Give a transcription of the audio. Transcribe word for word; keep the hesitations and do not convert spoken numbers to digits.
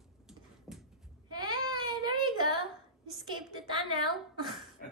Hey, there you go. Escape the tunnel.